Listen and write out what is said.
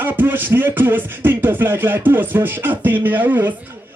Approach stay close, think tough like post rush, hot till me a roast.